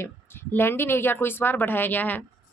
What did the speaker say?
Landing area को इस बार बढ़ाया गया है।